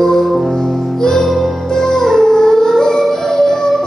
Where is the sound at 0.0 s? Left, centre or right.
Centre.